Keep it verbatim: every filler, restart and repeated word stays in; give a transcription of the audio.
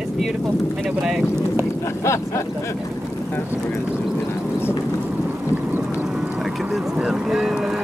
It's beautiful. I know, but I actually like. We're gonna zoom in on this. I can still good.